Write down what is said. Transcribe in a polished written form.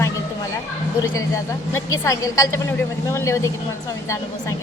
सांगेल तुम्हाला गुरुचरित्राचा, नक्की सांगेल. कालच्या पण व्हिडिओमध्ये मी म्हणले होते की तुम्हाला स्वामींचा अनुभव सांगेल.